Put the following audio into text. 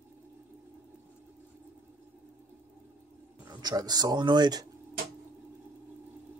I'll try the solenoid.